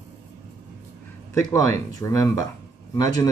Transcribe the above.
Thick lines, remember. Imagine